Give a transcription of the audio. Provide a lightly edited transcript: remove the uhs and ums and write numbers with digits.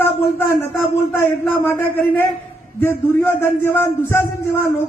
બોલતા નતા બોલતા, એટલા માટે કરીને જે દુર્યોધન જેવા, દુશાસન જેવા લોકો.